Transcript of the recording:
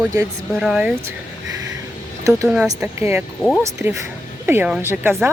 Ходять, збирають. Тут у нас таке як острів, ну, я вам вже казала.